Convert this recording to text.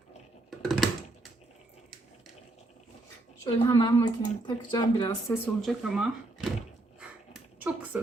Şöyle hemen makinemi takacağım. Biraz ses olacak ama çok kısa.